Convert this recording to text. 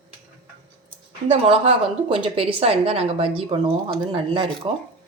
இந்த மிளகா வந்து கொஞ்சம் பெருசாக இருந்தால் நாங்கள் பஜ்ஜி பண்ணுவோம், அதுவும் நல்லா இருக்கும்.